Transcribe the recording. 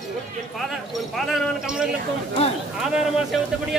என் பாதான கமலங்களுக்கும் ஆதாரமாக சேவித்தபடி.